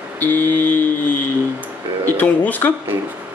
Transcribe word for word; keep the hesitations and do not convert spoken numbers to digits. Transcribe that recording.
E. E Tunguska. Tunguska.